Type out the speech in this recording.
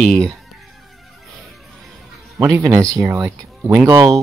What even is here? Like, Wingull,